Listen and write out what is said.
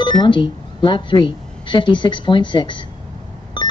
Monty, lap 3, 56.6.